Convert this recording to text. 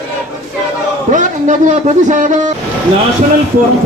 ട്രോളിങ്ങിനെതിരെ പ്രതിഷേധം. National forum.